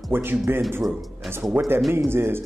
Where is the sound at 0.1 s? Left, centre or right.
Right.